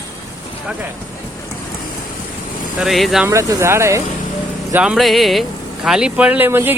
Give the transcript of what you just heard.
का काय? तर हे जांभळाचं झाड आहे. जांभळे हे खाली पडले म्हणजे.